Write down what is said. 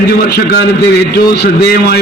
5 വർഷക്കാലത്തിൽ ഏറ്റവും ശ്രദ്ധേയമായ.